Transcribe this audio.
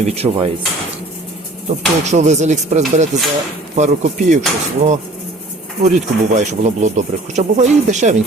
Відчувається. Тобто, якщо ви з AliExpress берете за пару копійок щось, воно, ну, рідко буває, щоб воно було добре. Хоча буває і дешевеньке.